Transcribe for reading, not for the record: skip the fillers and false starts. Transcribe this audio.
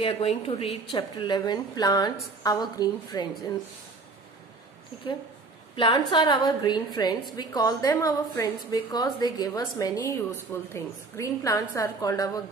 We are going to read chapter 11, Plants, Our Green Friends. ठीक है. Plants are our green friends. We call them our friends because they give us many useful things. Green plants are called our